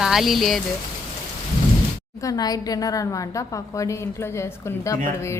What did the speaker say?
ఖాళీ లేదు. ఇంకా నైట్ డిన్నర్ అనమాట. పకోడీ ఇంట్లో చేసుకుంటే అప్పుడు.